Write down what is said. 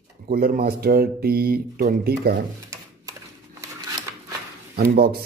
Cooler master T20 का unboxing.